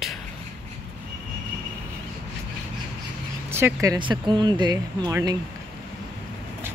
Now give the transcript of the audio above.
Check करें सुकून दे morning.